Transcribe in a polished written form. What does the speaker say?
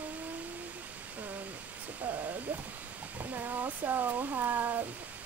It's a bug. And I also have